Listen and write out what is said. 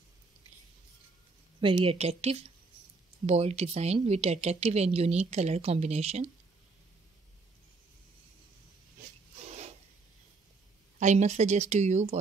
Very attractive bold design with attractive and unique color combination. I must suggest to you